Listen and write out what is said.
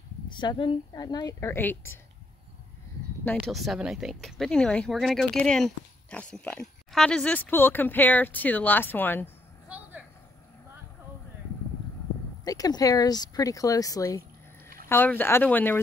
7 at night or 8. 9 till 7, I think. But anyway, we're gonna go get in, have some fun. How does this pool compare to the last one? Colder. A lot colder. It compares pretty closely. However, the other one, there was